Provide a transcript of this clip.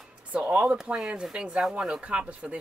So all the plans and things that I want to accomplish for this